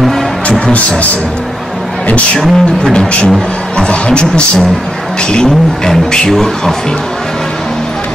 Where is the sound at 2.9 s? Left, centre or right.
Centre.